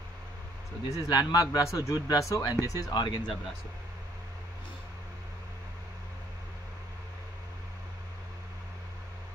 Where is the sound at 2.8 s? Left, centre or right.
Left.